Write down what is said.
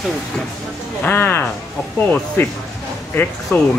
Oppo 10 X Zoom.